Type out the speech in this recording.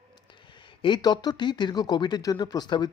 এই তত্ত্বটি দীর্ঘ কোভিডের জন্য প্রস্তাবিত।